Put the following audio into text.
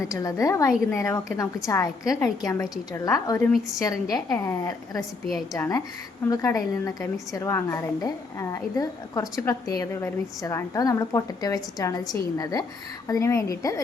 വന്നിട്ടുള്ളത് വൈകുന്നേരമൊക്കെ നമുക്ക് ചായക്ക് കഴിക്കാൻ പറ്റിയിട്ടുള്ള ഒരു മിക്സ്ചറിന്റെ റെസിപ്പി ആയിട്ടാണ്. നമ്മൾ കടയിൽ നിന്നൊക്കെ മിക്സ്ചർ വാങ്ങാറുണ്ട്. ഇത് കുറച്ച് പ്രത്യേകതയുള്ളൊരു മിക്സ്ചറാണ് കേട്ടോ. നമ്മൾ പൊട്ടറ്റോ വെച്ചിട്ടാണ് ഇത് ചെയ്യുന്നത്. അതിന് വേണ്ടിയിട്ട്